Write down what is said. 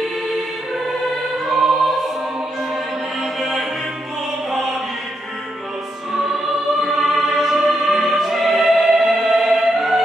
죽음의 흩어가니 그것을.